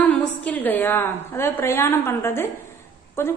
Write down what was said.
முஸ்கில் கயா, அதாவது பிரயாணம் பண்றது கொஞ்சம்.